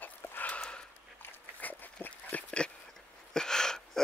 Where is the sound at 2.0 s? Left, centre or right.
Centre.